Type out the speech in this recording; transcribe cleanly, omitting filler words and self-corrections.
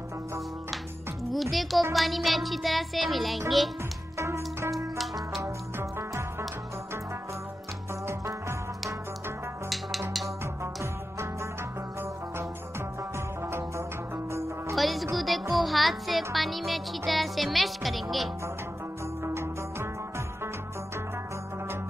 गूदे को पानी में अच्छी तरह से मिलाएंगे। और इस गूदे को हाथ से पानी में अच्छी तरह से मैश करेंगे।